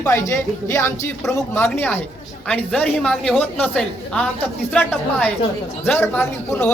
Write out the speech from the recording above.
पाहिजे, ही आमची प्रमुख मागणी आहे. आणि जर ही मागणी होत नसेल, हा आमचा तिसरा टप्पा आहे. जर मागणी पूर्ण होत